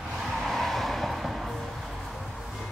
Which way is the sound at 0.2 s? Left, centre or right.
Centre.